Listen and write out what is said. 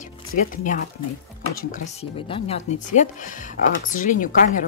Цвет мятный, очень красивый, да, мятный цвет. К сожалению, камера